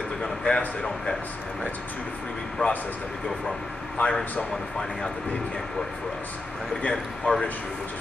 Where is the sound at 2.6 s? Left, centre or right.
Left.